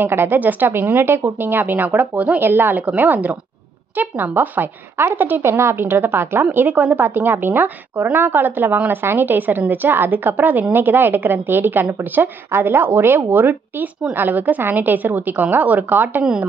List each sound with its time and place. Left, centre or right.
0.0 s a woman's voice: right
5.4 s a woman's voice: right